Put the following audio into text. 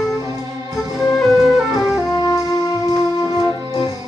(no speech)